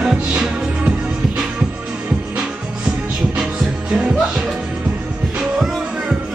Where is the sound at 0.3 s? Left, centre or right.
Centre.